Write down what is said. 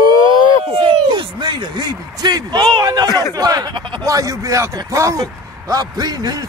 Shit gives me the heebie-jeebies. Oh, I know that's right. Why you be Al Capone? I've been in